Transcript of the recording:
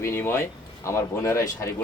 বিনিময়ে আমার বোনেরা এই শাড়িগুলো।